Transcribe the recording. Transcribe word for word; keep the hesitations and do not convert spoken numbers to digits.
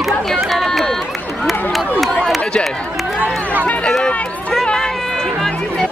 A J. Hey, dude.